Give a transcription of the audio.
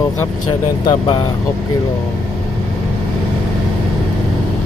ครับชายแดนตาบา6 กิโล